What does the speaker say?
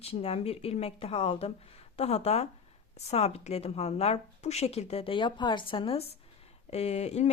İçinden bir ilmek daha aldım. Daha da sabitledim hanımlar. Bu şekilde de yaparsanız ilmek.